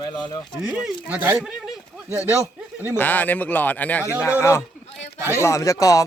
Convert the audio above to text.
มาใจ เนี่ยเดี๋ยวอันนี้หมึก ในหมึกหลอดอันเนี้ยกินได้เอา หมึกหลอดมันจะกรอบ